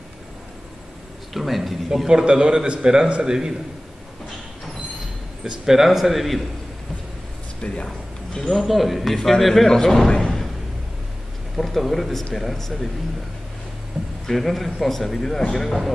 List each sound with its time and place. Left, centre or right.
1.3 s a man's voice: centre
2.0 s a man's voice: centre
5.4 s a man's voice: centre
7.6 s a man's voice: left
8.4 s a man's voice: centre
11.5 s a man's voice: centre
14.2 s a man's voice: centre